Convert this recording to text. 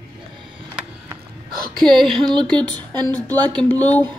Okay, and look at, and it's black and blue.